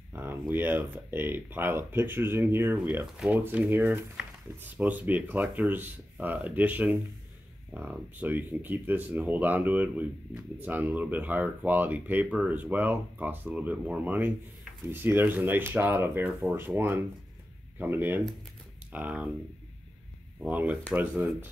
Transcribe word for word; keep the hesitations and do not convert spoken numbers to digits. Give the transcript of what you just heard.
Um, we have a pile of pictures in here. We have quotes in here. It's supposed to be a collector's uh, edition, um, so you can keep this and hold on to it. We, it's on a little bit higher quality paper as well, costs a little bit more money. You see there's a nice shot of Air Force One coming in, um, along with President